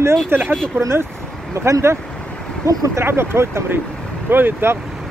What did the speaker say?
يوصل لحد كورنيش المكان ده ممكن تلعب لك شوية تمرين، شوية ضغط.